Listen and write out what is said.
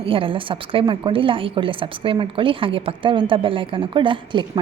ಯಾರೆಲ್ಲ ಸಬ್ಸ್ಕ್ರೈಬ್ ಮಾಡ್ಕೊಂಡಿಲ್ಲ, ಈ ಕೂಡಲೇ ಸಬ್ಸ್ಕ್ರೈಬ್ ಮಾಡ್ಕೊಳ್ಳಿ. ಹಾಗೆ ಪಕ್ಕದಲ್ಲಿರುವಂಥ ಬೆಲ್ ಐಕಾನು ಕೂಡ ಕ್ಲಿಕ್ ಮಾಡಿ.